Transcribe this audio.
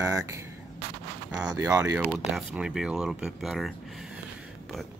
Back. The audio will definitely be a little bit better, but